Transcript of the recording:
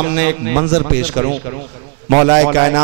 सामने एक मंजर पेश करूं। मौलाए कायनात।